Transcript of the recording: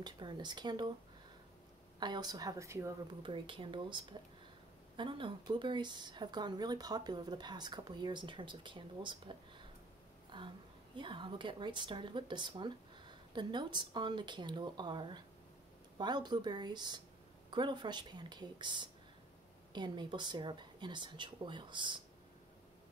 To burn this candle. I also have a few other blueberry candles, but I don't know, blueberries have gotten really popular over the past couple years in terms of candles, but yeah, I will get right started with this one. The notes on the candle are wild blueberries, griddle fresh pancakes, and maple syrup and essential oils.